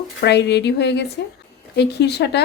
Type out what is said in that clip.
প্রায় রেডি হয়ে গেছে। এই খিরসাটা।